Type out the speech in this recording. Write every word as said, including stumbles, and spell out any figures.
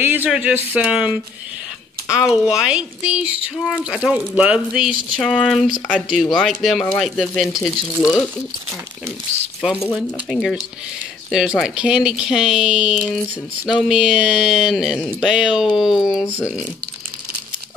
These are just some, I like these charms. I don't love these charms. I do like them. I like the vintage look. I'm just fumbling my fingers. There's like candy canes and snowmen and bells and